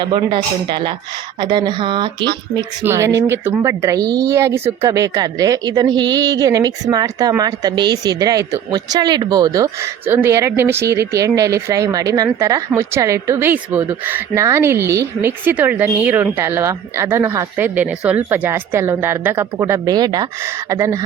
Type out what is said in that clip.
ಬೊಂಡಾಸ್ ಉಂಟಲ್ಲ, ಅದನ್ನು ಹಾಕಿ ಮಿಕ್ಸ್. ಈಗ ನಿಮಗೆ ತುಂಬ ಡ್ರೈ ಆಗಿ ಸುಕ್ಕ ಬೇಕಾದರೆ ಇದನ್ನು ಹೀಗೇನೆ ಮಿಕ್ಸ್ ಮಾಡ್ತಾ ಮಾಡ್ತಾ ಬೇಯಿಸಿದರೆ ಆಯಿತು. ಮುಚ್ಚಳ ಇಡ್ಬೋದು. ಒಂದು 2 ನಿಮಿಷ ಈ ರೀತಿ ಎಣ್ಣೆಯಲ್ಲಿ ಫ್ರೈ ಮಾಡಿ ನಂತರ ಮುಚ್ಚಳ ಇಟ್ಟು ಬೇಯಿಸ್ಬೋದು. ನಾನಿಲ್ಲಿ ಮಿಕ್ಸಿ ತೊಳೆದ ನೀರುಂಟಲ್ವ, ಅದನ್ನು ಹಾಕ್ತಾ ಇದ್ದೇನೆ. ಸ್ವಲ್ಪ ಜಾಸ್ತಿ ಅಲ್ಲ, ಒಂದು ಅರ್ಧ ಕಪ್ ಕೂಡ ಬೇಡ. ಅದನ್ನು.